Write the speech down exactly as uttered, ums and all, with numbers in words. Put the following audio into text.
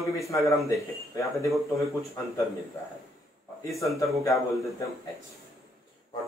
के बीच में अगर हम देखें तो यहाँ पे देखो तुम्हें कुछ अंतर मिल रहा है और इस अंतर को क्या बोल देते हैं हम, एच। और।